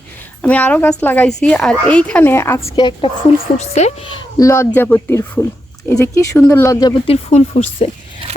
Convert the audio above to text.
আমি আরও গাছ লাগাইছি। আর এইখানে আজকে একটা ফুল ফুটছে, লজ্জাবতীর ফুল। এই যে কি সুন্দর লজ্জাবতীর ফুল ফুটছে।